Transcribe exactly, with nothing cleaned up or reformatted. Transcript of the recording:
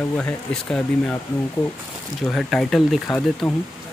हुआ है। इसका अभी मैं आप लोगों को जो है टाइटल दिखा देता हूँ।